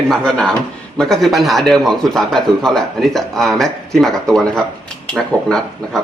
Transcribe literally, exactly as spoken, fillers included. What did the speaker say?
มาสนาม มันก็คือปัญหาเดิมของสูตรสามแปดศูนย์เขาแหละ อันนี้จะอ่าแม็กที่มากับตัวนะครับ แม็กหกนัดนะครับ